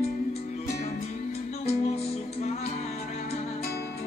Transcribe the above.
No caminho não posso parar.